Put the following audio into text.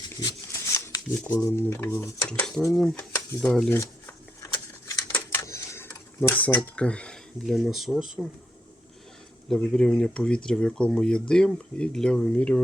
Які ніколи не були використанням. Далі насадка для насосу, для вимірювання повітря, в якому є дим, і для вимірювання.